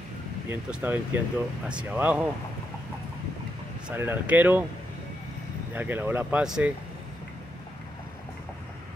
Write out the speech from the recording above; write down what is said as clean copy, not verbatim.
El viento está venteando hacia abajo. Sale el arquero. Deja que la bola pase.